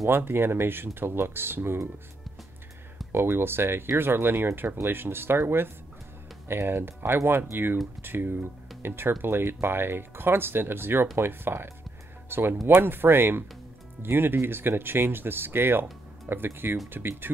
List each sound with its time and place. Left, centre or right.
0.0 s speech: right
3.1 s speech: right